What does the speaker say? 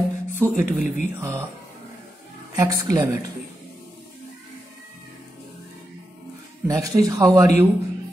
So it will be a exclamatory. Next is how are you?